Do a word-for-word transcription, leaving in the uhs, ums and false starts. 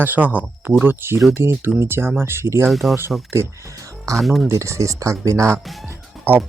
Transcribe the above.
সহ পুরো চিরদিনই তুমি যে আমার সিরিয়াল দর্শকদের আনন্দের শেষ থাকবে না।